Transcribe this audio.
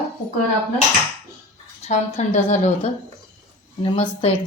Cooker आपलं छान थंड झालं होतं आणि मस्त.